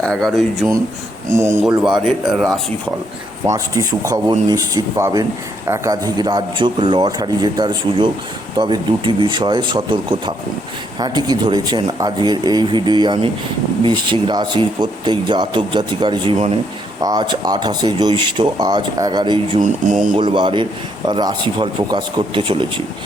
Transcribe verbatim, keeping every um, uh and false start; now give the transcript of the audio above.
এগারোই জুন মঙ্গলবারের রাশিফল। পাঁচটি সুখবর নিশ্চিত পাবেন, একাধিক রাজ্য লটারি জেতার সুযোগ, তবে দুটি বিষয়ে সতর্ক থাকুন। হ্যাঁ, ঠিকই ধরেছেন। আজকের এই ভিডিওয় আমি বৃশ্চিক রাশির প্রত্যেক জাতক জাতিকার জীবনে আজ আঠাশে জ্যৈষ্ঠ, আজ এগারোই জুন মঙ্গলবারের রাশিফল প্রকাশ করতে চলেছি।